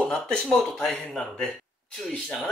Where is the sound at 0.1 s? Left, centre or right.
Centre.